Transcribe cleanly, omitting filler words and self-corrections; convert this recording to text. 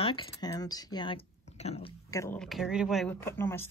And yeah, I kind of get a little carried away with putting all my